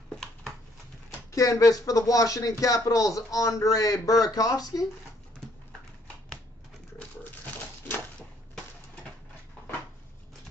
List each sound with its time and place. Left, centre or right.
1.3 s speech: left